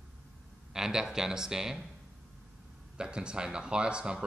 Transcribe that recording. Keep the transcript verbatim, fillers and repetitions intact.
And Afghanistan that contain the highest number.